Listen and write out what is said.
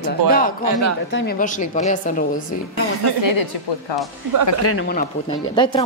Boja. Da, kao mint, taj mi je baš lip, ali ja sam rozi. Evo sad sljedeći put kao, kad krenemo na put negdje. Daj, trebam.